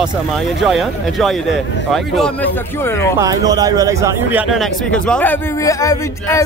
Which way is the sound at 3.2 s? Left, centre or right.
Centre.